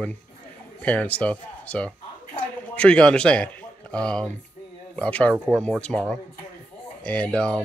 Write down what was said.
Parent stuff. So I'm sure you can understand. I'll try to record more tomorrow. And